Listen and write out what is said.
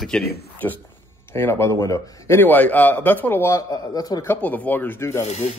The kitty just hanging out by the window. Anyway, that's what a couple of the vloggers do down at Disney.